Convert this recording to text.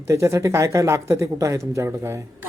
त्याच्यासाठी काय काय लागतं ते कुठं आहे तुमच्याकडं काय?